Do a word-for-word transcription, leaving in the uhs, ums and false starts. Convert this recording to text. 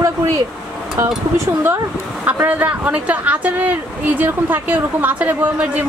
পুরোপুরি খুবই সুন্দর। আপনারা অনেকটা আচারের এই যেরকম থাকে ওরকম আচারের বয়মের যে।